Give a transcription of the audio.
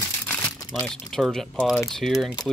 Nice detergent pods here included.